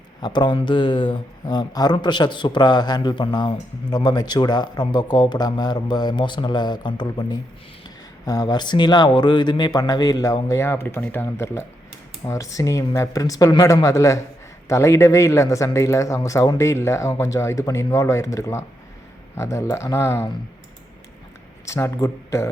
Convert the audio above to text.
அப்புறம் வந்து அருண் பிரசாத் சூப்பராக ஹேண்டில் பண்ணான், ரொம்ப மெச்சூர்டாக, ரொம்ப கோவப்படாமல், ரொம்ப எமோஷனலாக கண்ட்ரோல் பண்ணி. வர்ஷினிலாம் ஒரு இதுவுமே பண்ணவே இல்லை. அவங்க ஏன் அப்படி பண்ணிட்டாங்கன்னு தெரில. வர்ஷினி பிரின்ஸிபல் மேடம் அதில் தலையிடவே இல்லை அந்த சண்டையில். அவங்க சவுண்டே இல்லை. அவங்க கொஞ்சம் இது பண்ணி இன்வால்வ் ஆகிருந்துருக்கலாம், அது இல்லை. ஆனால் it's not good.